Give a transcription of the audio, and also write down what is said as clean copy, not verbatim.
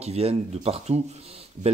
Qui viennent de partout.